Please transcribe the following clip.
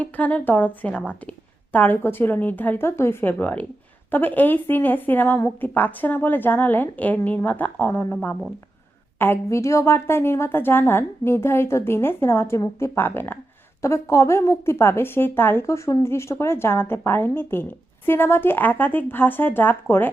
খানের দরদ সিনেমাটি। তারিখও ছিল নির্ধারিত 2 ফেব্রুয়ারি। তবে এই সিনে সিনেমা মুক্তি পাচ্ছে না বলে জানালেন এর নির্মাতা অনন্য মামুন। এক ভিডিও বার্তায় নির্মাতা জানান, নির্ধারিত দিনে সিনেমাটি মুক্তি পাবে না। তবে কবে মুক্তি পাবে সেই তারিখও সুনির্দিষ্ট করে জানাতে পারেননি তিনি। সিনেমাটি একাধিক ভাষায় ডাব করে।